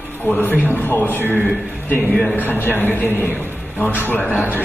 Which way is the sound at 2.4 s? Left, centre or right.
Left.